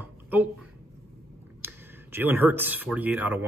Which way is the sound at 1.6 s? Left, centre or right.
Centre.